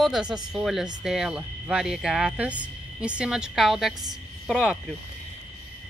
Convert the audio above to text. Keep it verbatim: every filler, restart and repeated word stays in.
Todas as folhas dela variegatas em cima de caudex próprio.